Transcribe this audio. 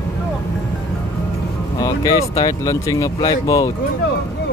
Okay, start launching of lifeboat.